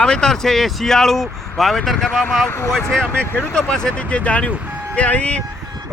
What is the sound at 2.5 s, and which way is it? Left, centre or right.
Speech, left.